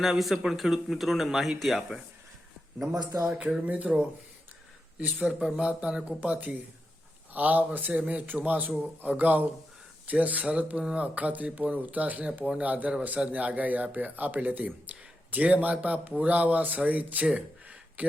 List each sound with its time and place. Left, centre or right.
0.0 s speech: centre
2.9 s speech: right
3.2 s speech: centre
5.2 s speech: centre
5.5 s speech: centre